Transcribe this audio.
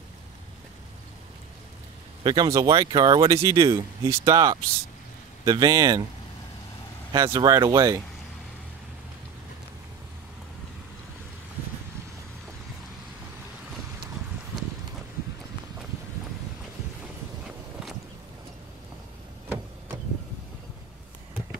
Here comes a white car. What does he do? He stops. The van has the right of way.